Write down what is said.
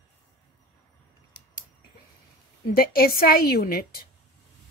The SI unit.